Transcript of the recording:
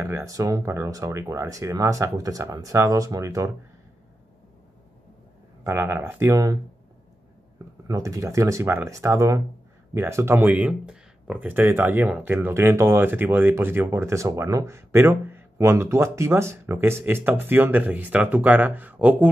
Real Sound para los auriculares y demás, ajustes avanzados, monitor para la grabación, notificaciones y barra de estado. Mira, esto está muy bien, porque este detalle, bueno, lo tienen todo este tipo de dispositivos por este software, ¿no? Pero cuando tú activas lo que es esta opción de registrar tu cara,